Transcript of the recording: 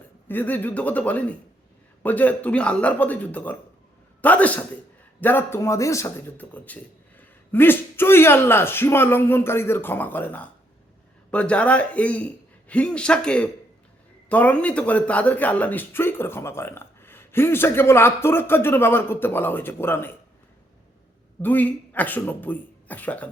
নিজেদের যুদ্ধ করতে বলেনি, বলছে তুমি আল্লাহর পথে যুদ্ধ করো তাদের সাথে যারা তোমাদের সাথে যুদ্ধ করছে। নিশ্চয়ই আল্লাহ সীমা লঙ্ঘনকারীদের ক্ষমা করে না। যারা এই হিংসাকে ত্বরান্বিত করে তাদেরকে আল্লাহ নিশ্চয়ই করে ক্ষমা করে না। হিংসা কেবল আত্মরক্ষার জন্য ব্যবহার করতে বলা হয়েছে কোরআনে 2:190, 191।